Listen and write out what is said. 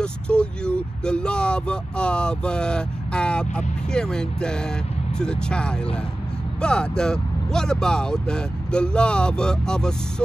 Just told you the love of a parent to the child. But what about the love of a